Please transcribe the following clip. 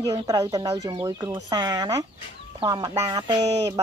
យើងត្រូវទៅនៅជាមួយគ្រួសារណាធម្មតាទេ។